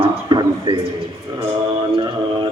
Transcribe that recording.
ภันเต ปาณา